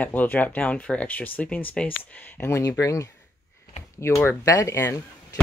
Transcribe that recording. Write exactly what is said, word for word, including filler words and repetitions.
That will drop down for extra sleeping space. And when you bring your bed in to